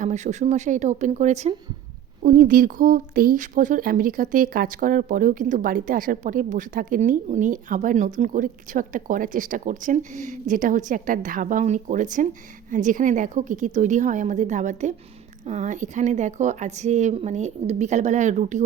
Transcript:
আমার শ্বশুরমশাই এটা ওপেন করেছেন। উনি দীর্ঘ 23 বছর আমেরিকাতে কাজ করার পরেও কিন্তু বাড়িতে আসার পরে বসে থাকেননি। উনি আবার নতুন করে কিছু একটা করার চেষ্টা করছেন, যেটা হচ্ছে একটা ধাবা উনি করেছেন, যেখানে দেখো কী কী তৈরি হয় আমাদের ধাবাতে। এখানে দেখো আছে মানে বিকালবেলায় রুটি।